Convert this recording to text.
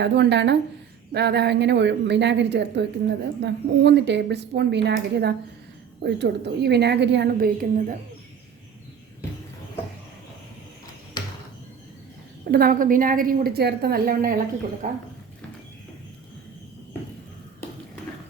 അതുകൊണ്ടാണ് അത് ഇങ്ങനെ വിനാഗിരി ചേർത്ത് വയ്ക്കുന്നത്. 3 ടേബിൾ സ്പൂൺ വിനാഗിരി ഇതാ ഒഴിച്ചു കൊടുത്തു. ഈ വിനാഗിരിയാണ് ഉപയോഗിക്കുന്നത്. എന്നിട്ട് നമുക്ക് വിനാഗിരിയും കൂടി ചേർത്ത് നല്ലവണ്ണം ഇളക്കി കൊടുക്കാം.